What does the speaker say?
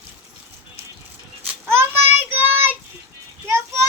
Oh my God!